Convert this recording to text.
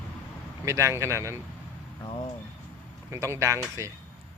ไม่ดังขนาดนั้น เอา มันต้องดังสิ